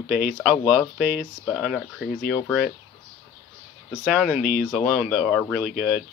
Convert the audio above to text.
Bass. I love bass, but I'm not crazy over it. The sound in these alone, though, are really good.